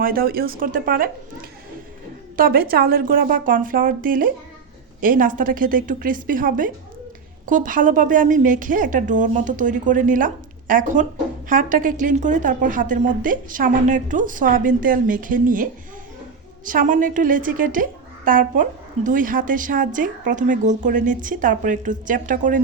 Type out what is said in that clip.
ময়দাও use করতে পারেন, তবে চাউলের গুঁড়া বা কর্নফ্লাওয়ার দিলে এই নাস্তাটা খেতে একটু ক্রিস্পি হবে। খুব ভালোভাবে আমি মেখে একটা ডোর মতো তৈরি করে নিলাম। এখন হাতটাকে ক্লিন করে তারপর হাতের মধ্যে সামান্য একটু সয়াবিন তেল মেখে নিয়ে সামান্য একটু লেচি কেটে তারপর দুই হাতের সাহায্যে প্রথমে গোল করে নিচ্ছি, তারপর একটু চ্যাপটা করে।